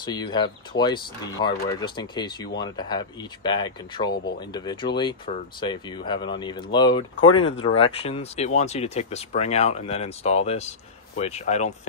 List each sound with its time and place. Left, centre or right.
0.0 s speech: centre